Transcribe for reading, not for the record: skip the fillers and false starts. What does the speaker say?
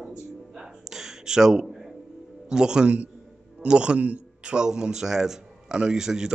So, looking 12 months ahead, I know you said you